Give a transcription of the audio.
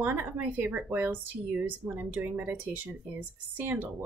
One of my favorite oils to use when I'm doing meditation is sandalwood.